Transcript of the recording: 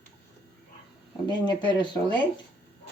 Аби не пересолити.